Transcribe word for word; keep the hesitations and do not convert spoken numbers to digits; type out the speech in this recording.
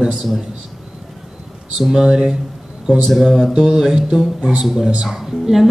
Corazones. Su madre conservaba todo esto en su corazón. La.